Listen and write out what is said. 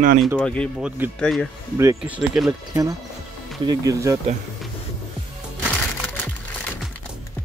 नहीं तो आगे बहुत गिरता है ये, ब्रेक की श्रेकें लगती है ना तो ये गिर जाता है।